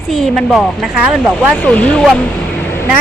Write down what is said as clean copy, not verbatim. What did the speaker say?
มันบอกนะคะ มันบอกว่าศูนย์รวม นะ